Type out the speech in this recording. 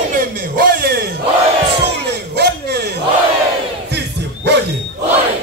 Umeme oye! Shule oye! CCM oye!